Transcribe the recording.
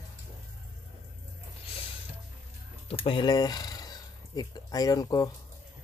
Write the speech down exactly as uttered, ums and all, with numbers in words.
तो पहले एक आयरन को।